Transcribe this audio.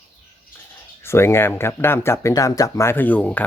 สวยงามครับ ด้ามจับเป็นด้ามจับไม้พยุงครับ